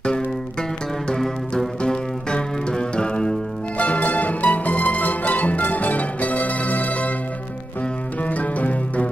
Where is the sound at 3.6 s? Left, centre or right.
Left.